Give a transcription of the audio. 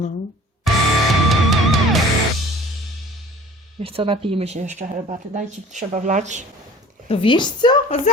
Wiesz co, napijmy się jeszcze herbaty. Dajcie, trzeba wlać. To wiesz co?